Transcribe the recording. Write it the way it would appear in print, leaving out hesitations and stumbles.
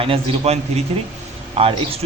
-0.33 R x two.